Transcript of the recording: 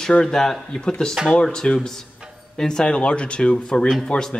Sure that you put the smaller tubes inside the larger tube for reinforcement.